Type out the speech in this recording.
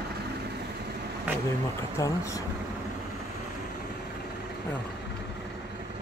Ovdje ima katanac. Evo.